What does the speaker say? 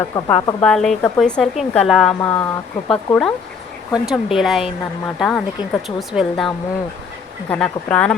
పాపకు బాగాలేకపోయేసరికి ఇంకా అలా మా కృపకు కూడా కొంచెం డిలే అయిందనమాట. అందుకే ఇంకా చూసి వెళ్దాము, ఇంకా నాకు ప్రాణం.